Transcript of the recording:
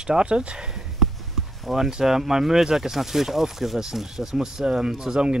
Startet und mein Müllsack ist natürlich aufgerissen. Das muss zusammengenäht.